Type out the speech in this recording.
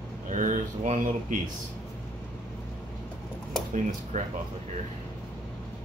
There's one little piece. Clean this crap off of here.